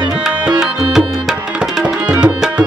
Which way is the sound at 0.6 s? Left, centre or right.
Centre.